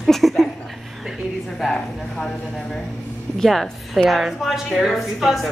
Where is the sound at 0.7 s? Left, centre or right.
Centre.